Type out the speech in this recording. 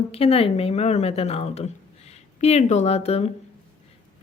Kenar ilmeğimi örmeden aldım. Bir doladım.